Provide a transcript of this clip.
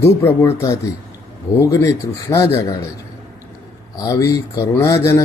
પ્રબળતાથી ભોગની તૃષ્ણા જગાડે છે. આવી કરુણાજનક.